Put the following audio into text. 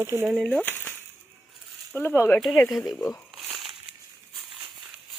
তুলে নিল, বলে পকেটে রেখে দেবো।